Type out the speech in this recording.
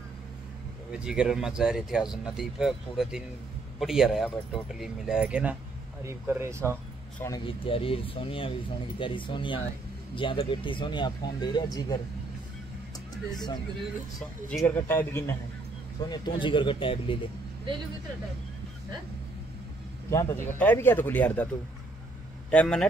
तो जिगर में जा रहे थे आज नदी पे, पूरा दिन बढ़िया रहा भाई, टोटली मिला के ना। अरे कर रहे सा सोने की तैयारी, सोनिया भी सोने की तैयारी। सोनिया ज्यादा बैठी, सोनिया फोन दे रहा जिगर। जिगर का टैब गिनना है। सोनिया तू जिगर का टैब ले ले। ले लो कितना टैब? हैं? क्या था जिगर टैब क्या तो खुली यार तू टैब मैंने।